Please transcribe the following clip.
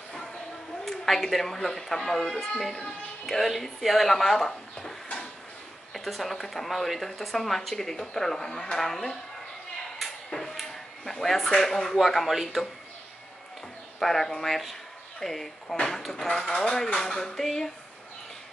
Aquí tenemos los que están maduros, miren, qué delicia de la mata. Estos son los que están maduritos, estos son más chiquititos, pero los hay más grandes. Me voy a hacer un guacamolito para comer con unas tostadas ahora y una tortilla.